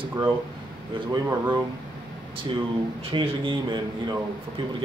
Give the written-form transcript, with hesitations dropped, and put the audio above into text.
To grow. There's way more room to change the game and, you know, for people to get.